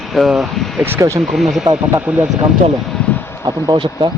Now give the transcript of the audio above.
एक्सकॅव्हेशन करून असे पायपा टाकून द्यायचं काम चालू आहे. आपण पाहू शकता.